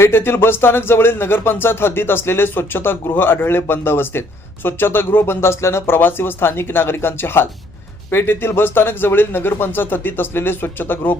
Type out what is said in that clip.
पेठ येथील बसस्थानक जवळील नगरपंचायत हद्दीत असलेले स्वच्छतागृह आढळले बंद अवस्थेत. स्वच्छतागृह बंद असल्यानं प्रवासी व स्थानिक नागरिकांचे हाल. पेठ येथील बसस्थानक जवळील नगरपंचायत हद्दीत असलेले स्वच्छतागृह.